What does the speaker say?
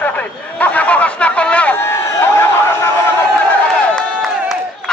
মুখে প্রকাশ না করলেও, মুখে প্রকাশ না করলেও।